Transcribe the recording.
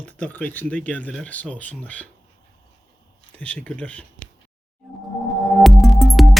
6 dakika içinde geldiler, sağ olsunlar. Teşekkürler.